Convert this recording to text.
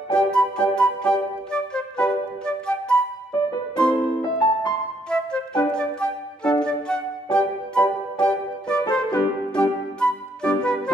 (no speech)